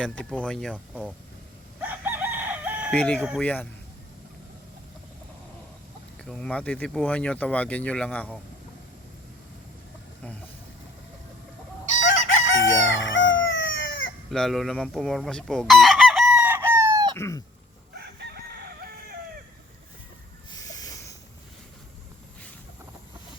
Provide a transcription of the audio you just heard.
Yan, tipuhan nyo. Oh. Pili ko po yan. Kung matitipuhan nyo, tawagin nyo lang ako. Yan. Lalo naman pumorma si Pogi.